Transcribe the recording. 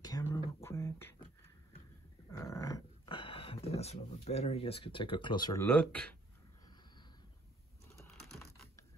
Camera real quick. All right, I think that's a little bit better. You guys could take a closer look.